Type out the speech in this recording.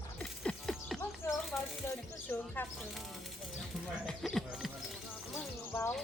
มึงเสริมบ่เดินคือเสริมคักเสริม มึงเว้า